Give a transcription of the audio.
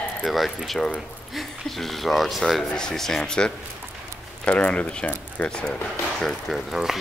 They like each other. Zuzu's all excited to see Sam sit. Pet her under the chin. Good sit. Good, good. So if you